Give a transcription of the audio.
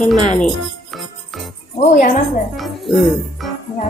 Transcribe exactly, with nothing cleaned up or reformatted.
ขึ้นมานี่ โอ้ยาวมากเลย อืม ยาว